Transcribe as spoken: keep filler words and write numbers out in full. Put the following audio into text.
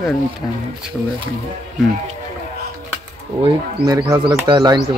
वही मेरे ख्याल से लगता है लाइन के।